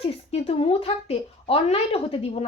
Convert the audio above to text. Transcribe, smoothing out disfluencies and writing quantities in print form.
কিন্তু মু থাকতে অন্যায়টা হতে দিব না।